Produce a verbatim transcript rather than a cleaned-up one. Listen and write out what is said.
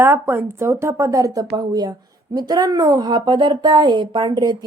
आपण चौथा पदार्थ पाहूया. मित्रांनो, हा पदार्थ आहे पांढरे.